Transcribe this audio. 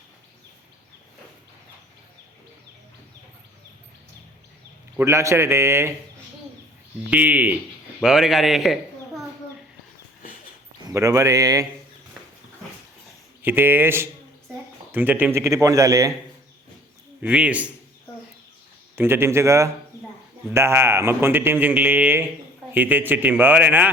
कुठलं अक्षर आहे ते? डी. बरोबर आहे का रे? बरोबर आहे. हितेश, तुमच्या टीमचे किती पॉईंट झाले? 20. तुमच्या टीमचे का 10. मग कोणती टीम जिंकली? हितेशची टीम. बरोबर आहे ना?